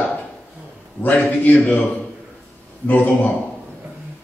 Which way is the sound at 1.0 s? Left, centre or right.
Left.